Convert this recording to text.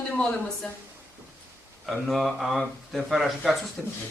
Не молимося. No a ten farář říká, co jste mi řekli?